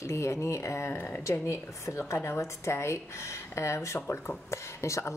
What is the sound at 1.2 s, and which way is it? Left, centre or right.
A woman's voice, left.